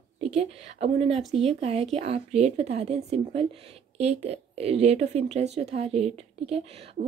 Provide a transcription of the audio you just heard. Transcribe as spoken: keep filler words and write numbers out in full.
ठीक है। अब उन्होंने आपसे ये कहा है कि आप रेट बता दें, सिंपल एक rate of interest जो था रेट, ठीक है, वो।